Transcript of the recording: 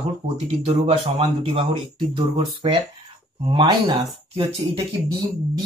প্রতিটির দৈর্ঘ্য বা সমান দুটি বাহুর একটির দৈর্ঘ্য স্কোয়ার মাইনাস কি হচ্ছে, এটা কি বি?